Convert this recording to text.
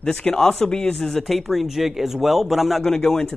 This can also be used as a tapering jig as well, but I'm not going to go into